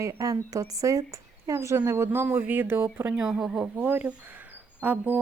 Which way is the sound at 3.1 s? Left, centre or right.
Centre.